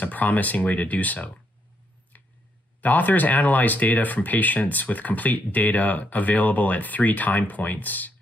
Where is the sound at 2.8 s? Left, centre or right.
Left.